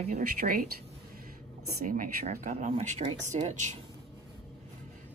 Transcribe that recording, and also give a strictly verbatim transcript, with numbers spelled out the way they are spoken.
Regular straight. Let's see, make sure I've got it on my straight stitch.